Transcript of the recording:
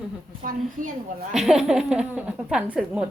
ฟันเหี้ยนหมดละ ฟันสึกหมด